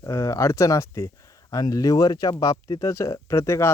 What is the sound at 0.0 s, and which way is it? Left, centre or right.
Speech, left.